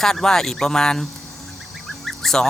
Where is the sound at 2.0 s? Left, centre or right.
Centre.